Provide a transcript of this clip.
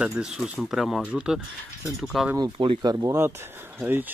De sus nu prea mă ajută, pentru că avem un policarbonat aici.